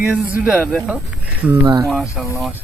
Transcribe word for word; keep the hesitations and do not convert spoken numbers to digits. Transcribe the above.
না। মাশাআল্লাহ।